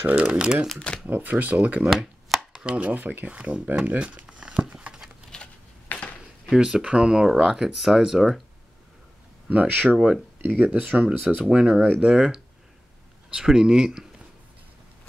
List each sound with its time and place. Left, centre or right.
0.0 s speech: right
0.3 s speech: centre
0.7 s speech: centre
1.1 s speech: right
1.9 s chopping: centre
2.6 s speech: right
4.0 s crumpling: right
5.3 s a sound: centre
5.9 s a sound: left
6.5 s speech: centre
9.5 s speech: right; by 14.0 s centre